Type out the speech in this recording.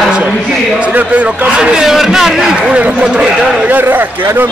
Señor Pedro Cáceres, uno de los cuatro veteranos de guerra que ganó en